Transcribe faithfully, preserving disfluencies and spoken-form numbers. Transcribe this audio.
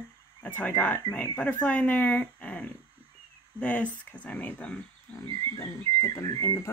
That's how I got my butterfly in there, and this, because I made them and then put them in the poster.